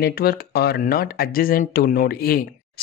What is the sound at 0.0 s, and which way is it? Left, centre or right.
Speech, left.